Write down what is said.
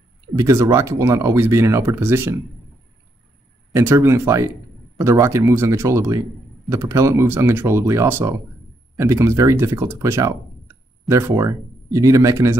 Because the rocket will not always be in an upward position. In turbulent flight, where the rocket moves uncontrollably, the propellant moves uncontrollably also, and becomes very difficult to push out. Therefore, you need a mechanism.